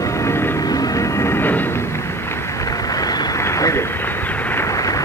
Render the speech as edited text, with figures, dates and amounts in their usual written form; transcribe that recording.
Thank you.